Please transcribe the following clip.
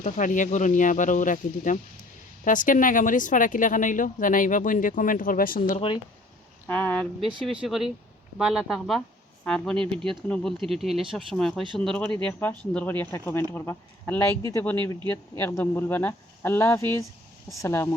তো ফাড়িয়া গরনিয়া আবারও রাখি দিতাম। তো আজকের নাগামরিচ ফাড়া কিলা খানাইলো জানাইবা বইনরে, কমেন্ট করবা সুন্দর করে, আর বেশি বেশি করে বালা থাকবা। আর বনির ভিডিওত কোনো ভুল ত্রুটি হইলে সবসময় হয় সুন্দর করে দেখবা, সুন্দর করে একটা কমেন্ট করবা, আর লাইক দিতে বনির ভিডিওত একদম ভুলবা না। আল্লাহ হাফিজ, আসসালামু।